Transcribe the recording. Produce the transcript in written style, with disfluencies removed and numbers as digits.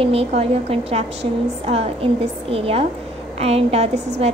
Make all your contraptions in this area, and this is where